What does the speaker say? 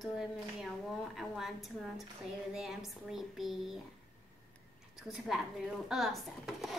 Do it, maybe I won't. I want to play with it. I'm sleepy. I have to go to the bathroom. A lot of stuff.